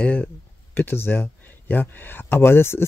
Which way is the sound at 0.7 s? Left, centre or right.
Left.